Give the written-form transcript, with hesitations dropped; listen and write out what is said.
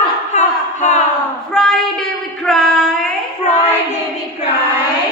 Ha ha. Friday we cry. Friday we cry.